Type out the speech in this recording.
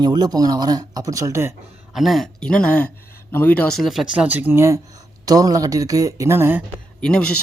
நீங்கள் உள்ளே போங்க, நான் வரேன் அப்படின்னு சொல்லிட்டு, அண்ணே என்னண்ணே நம்ம வீட்டு வாசலில் ஃப்ளெக்ஸ்லாம் வச்சுருக்கீங்க, தோரணம்லாம் கட்டியிருக்கு, என்னண்ணே என்ன விசேஷம்?